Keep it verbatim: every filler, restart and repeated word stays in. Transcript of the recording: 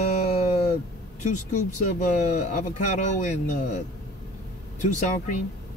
Uh, two scoops of uh, avocado and uh, two sour cream.